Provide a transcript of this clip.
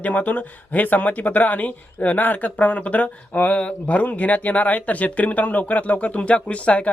माध्यमातून हे संमतीपत्र आणि ना हरकत प्रमाणपत्र भरून घेण्यात येणार आहे. तर शेतकरी मित्रांनो, लवकरात लवकर तुमच्या कृषी सहाय्यक.